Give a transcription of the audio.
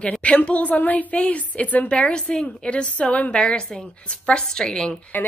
Getting pimples on my face. It's embarrassing. It is so embarrassing. It's frustrating. And